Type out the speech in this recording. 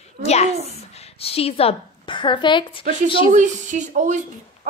Yes, she's a perfect. But she's always.